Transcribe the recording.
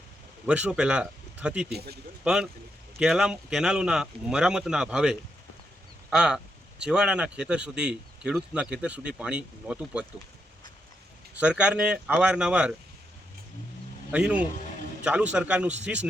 વર્ષો પહેલાં થતી હતી, પણ કેનાલોના મરામતના અભાવે આ છેવાડાના ખેતર સુધી, ખેડૂતના ખેતર સુધી પાણી નહોતું પહોંચતું. સરકારને અવારનવાર અહીંનું ચાલુ સરકારનું શીશ.